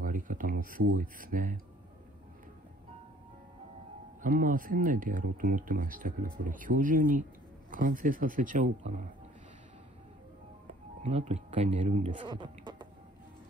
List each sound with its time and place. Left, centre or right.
0.0 s a sound: right
0.9 s speech: right
4.2 s speech: right
11.0 s speech: right
12.2 s speech: right